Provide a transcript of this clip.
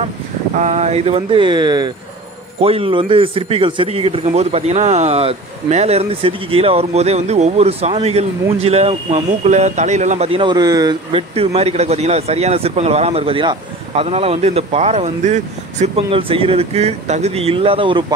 இது வந்து கோயில் வந்து சிற்பிகள் செதுக்கிக்கிட்டு இருக்கும்போது பார்த்தீங்கன்னா மேலே இருந்து செதுக்கி கீழே வரும்போதே வந்து ஒவ்வொரு சாமிகள் மூஞ்சில, மூக்கில், தலையிலலாம் பார்த்தீங்கன்னா ஒரு வெட்டு மாதிரி கிடக்கு பார்த்தீங்களா. சரியான சிற்பங்கள் வராமல் இருக்கு பார்த்தீங்களா. அதனால வந்து இந்த பாறை வந்து சிற்பங்கள் செய்கிறதுக்கு தகுதி இல்லாத ஒரு